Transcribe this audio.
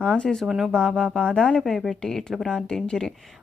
ఆ శిశువును బాబా పాదాలపై పెట్టి ఇట్లు ప్రార్థించిరి.